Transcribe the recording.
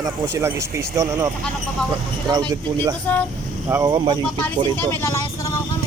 Na po silang space doon, ano? Saka nagbabawal po sila. Crowded po nila. Dito, sir. Ah, oo, mahigpit po rito. Magpapalisin kami, lalayas na naman kami.